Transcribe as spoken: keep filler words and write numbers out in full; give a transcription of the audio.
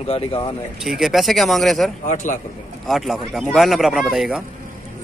गाड़ी का ऑन है। ठीक है, पैसे क्या मांग रहे हैं सर? आठ लाख रुपए। आठ लाख रुपया। मोबाइल नंबर अपना बताइएगा।